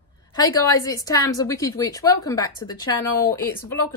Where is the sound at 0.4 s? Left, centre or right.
Centre.